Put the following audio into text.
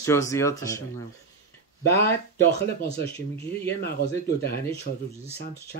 جزئیاتشون. بعد داخل پاساژ که می‌گی یه مغازه دو دهنه چادرزی سمت چپ.